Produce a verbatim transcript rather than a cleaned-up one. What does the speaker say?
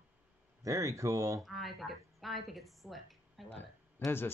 Very cool. I think it's I think it's slick. I love it. That is a